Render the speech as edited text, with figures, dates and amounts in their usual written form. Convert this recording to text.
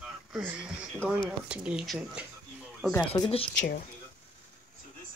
Going out to get a drink. Oh guys, look at this chair.